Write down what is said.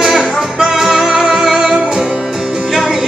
Hambamu yang.